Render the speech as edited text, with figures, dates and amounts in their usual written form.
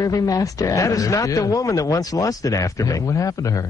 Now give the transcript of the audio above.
Groovy Master. That is not the woman that once lusted after me. What happened to her?